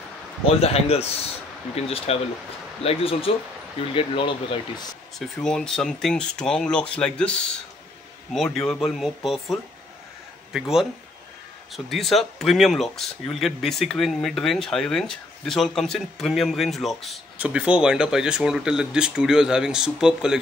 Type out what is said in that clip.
All the hangers, you can just have a look. Like this also, you will get a lot of varieties. So if you want something strong locks like this, more durable, more powerful, big one. So these are premium locks. You will get basic range, mid range, high range. This all comes in premium range locks. So before I wind up, I just want to tell that this studio is having superb collection.